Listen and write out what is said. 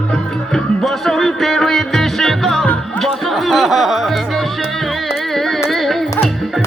বসন্তের ওই দেশে গো, বসন্তের ওই দেশে।